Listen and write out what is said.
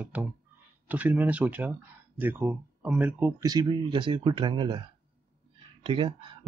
सकता हूँ। तो फिर मैंने सोचा, देखो अब मेरे को किसी भी, जैसे कोई ट्रायंगल है, ठीक है।